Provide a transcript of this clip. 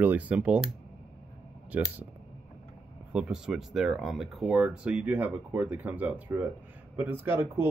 Really simple. Just flip a switch there on the cord. So you do have a cord that comes out through it, but it's got a cool